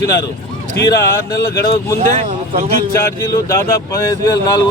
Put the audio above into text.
తీరా 6 నెలల గడవక ముందే విద్యుత్ ఛార్జీలు దాదాపు 15,400.